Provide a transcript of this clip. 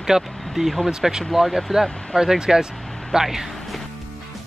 Up the home inspection vlog after that. All right, thanks guys. Bye.